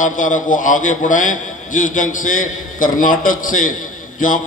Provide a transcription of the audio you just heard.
विचारधारा को आगे बढ़ाएं। जिस ढंग से कर्नाटक से जहां।